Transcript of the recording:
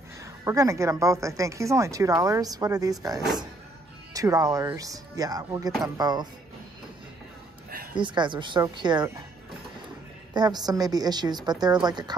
We're gonna get them both, I think. He's only $2. What are these guys? $2. Yeah, we'll get them both. These guys are so cute. They have some maybe issues, but they're like a